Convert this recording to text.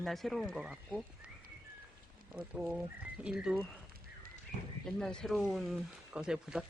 맨날 새로운 것 같고 또 일도 맨날 새로운 것에 부닥.